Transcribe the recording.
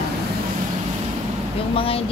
Yung mga hindi